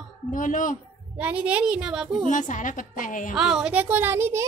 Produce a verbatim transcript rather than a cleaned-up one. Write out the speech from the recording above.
लो लो। रानी दे रही ना बाबू, इतना सारा पत्ता है यहाँ। आओ देखो रानी दे।